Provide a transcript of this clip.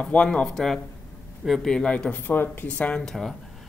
One of that will be like the third presenter.